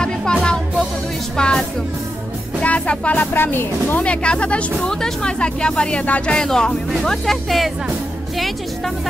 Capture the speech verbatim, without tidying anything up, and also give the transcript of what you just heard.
Sabe falar um pouco do espaço. Graça, fala pra mim. O nome é Casa das Frutas, mas aqui a variedade é enorme, né? Com certeza. Gente, estamos